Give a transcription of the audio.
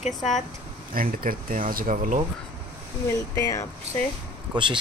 के साथ एंड करते हैं आज का व्लॉग। मिलते हैं आपसे। कोशिश।